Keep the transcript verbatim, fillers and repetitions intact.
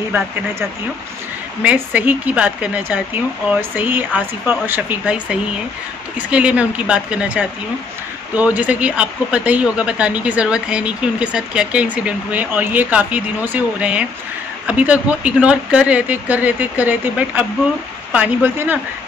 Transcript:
बात करना चाहती हूँ, मैं सही की बात करना चाहती हूँ और सही आसिफ़ा और शफ़ीक भाई सही हैं, तो इसके लिए मैं उनकी बात करना चाहती हूँ। तो जैसे कि आपको पता ही होगा, बताने की ज़रूरत है नहीं कि उनके साथ क्या क्या इंसिडेंट हुए हैं और ये काफ़ी दिनों से हो रहे हैं। अभी तक वो इग्नोर कर रहे थे कर रहे थे कर रहे थे, बट अब पानी बोलते हैं ना।